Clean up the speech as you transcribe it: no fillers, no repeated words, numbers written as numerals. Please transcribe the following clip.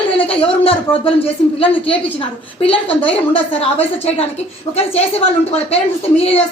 వెనక ఎవరున్నారు ప్రోద్బలం చేసి పిల్లల్ని చేపించినారు. పిల్లలకి అంత ధైర్యం ఉండదు సార్ ఆ వయసులో చేయడానికి. ఒకవేళ చేసే వాళ్ళు ఉంటే వాళ్ళ పేరెంట్స్ వస్తే మీరే.